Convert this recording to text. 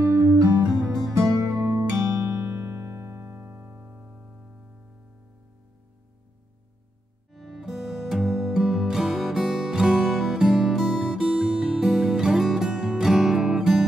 (no speech)